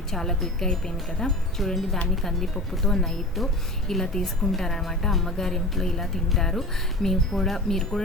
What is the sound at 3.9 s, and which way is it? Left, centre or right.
A woman's voice, centre.